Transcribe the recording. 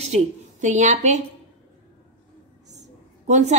तो यहाँ पे कौन सा?